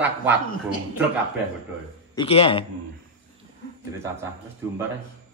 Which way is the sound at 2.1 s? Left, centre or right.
Centre.